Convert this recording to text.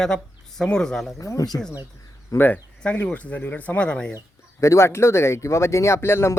आता समोर झाला, त्याच्यामुळे विषयच नाही तो. चांगली गोष्ट झाली, उलट समाधान आहे यात. कधी वाटलं होतं काय की बाबा ज्यांनी आपल्याला नंबर